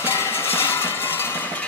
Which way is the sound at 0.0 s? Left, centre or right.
Left.